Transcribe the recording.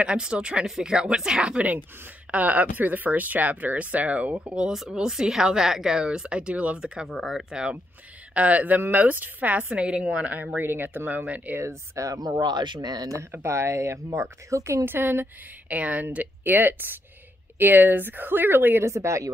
I'm still trying to figure out what's happening up through the first chapter, so we'll see how that goes. I do love the cover art, though. The most fascinating one I'm reading at the moment is Mirageman by Mark Pilkington, and it is clearly, it is about